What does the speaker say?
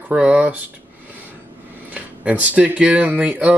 Crust and stick it in the